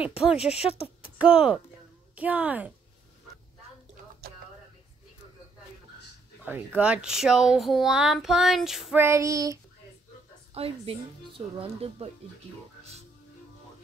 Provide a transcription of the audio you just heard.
Punch, just shut the fuck up. God. I got your one punch, Freddy. I've been surrounded by idiots.